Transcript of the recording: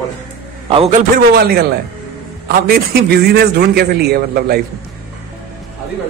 आपको कल फिर भोपाल निकलना है। आपने इतनी बिजीनेस ढूंढ कैसे ली है मतलब लाइफ में?